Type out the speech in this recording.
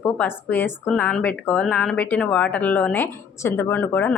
పసుపు వేసుకుని నానబెట్టుకోవాలి. నానబెట్టిన వాటర్లోనే చింతపండు కూడా.